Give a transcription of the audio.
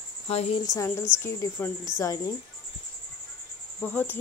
High heel sandals की different designing बहुत ही।